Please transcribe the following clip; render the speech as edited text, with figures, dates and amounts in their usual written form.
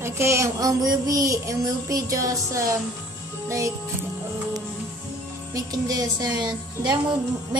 Okay, and we'll be just making this, and then we'll